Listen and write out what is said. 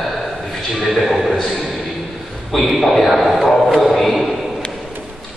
Difficilmente comprensibili. Quindi parliamo proprio di